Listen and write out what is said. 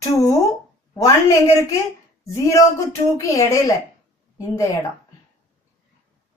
2 1 எங்க இருக்கு? 0க்கு 2க்கு இடையில இந்த இடம்.